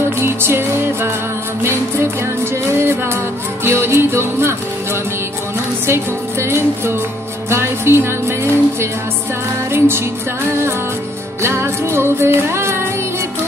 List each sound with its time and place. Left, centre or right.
0.2 s music: right
6.4 s music: right
11.4 s music: right